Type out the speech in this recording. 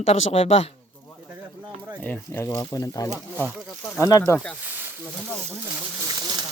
Taro sa kuweba. Ayun, gagawa po ng tali. Oh, Arnaldo.